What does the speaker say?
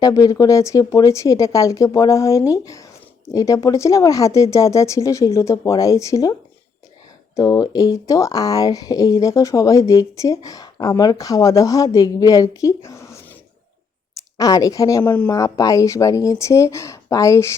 বের করে আজকে পরেছি, এটা কালকে পরা হয়নি, এটা পরেছিলাম। আবার হাতের যা যা ছিল সেগুলো তো পরাই ছিল। তো এই তো, আর এই দেখো সবাই দেখছে আমার খাওয়া দাওয়া দেখবে আর কি। আর এখানে আমার মা পায়েস বানিয়েছে, পায়েস।